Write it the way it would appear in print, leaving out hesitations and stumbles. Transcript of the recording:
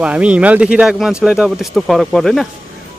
हामी हिमाल देखिरहेको मान्छेलाई त अब त्यस्तो फरक पर्दैन।